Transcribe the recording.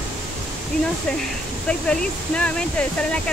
Y no sé, estoy feliz nuevamente de estar en la